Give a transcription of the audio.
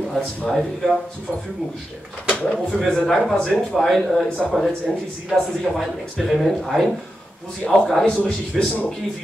Als Freiwilliger zur Verfügung gestellt. Ne, wofür wir sehr dankbar sind, weil, ich sag mal, letztendlich, Sie lassen sich auf ein Experiment ein, wo Sie auch gar nicht so richtig wissen, okay, wie